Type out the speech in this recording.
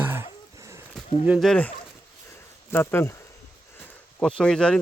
2년 전에 놨던 꽃송이 자리.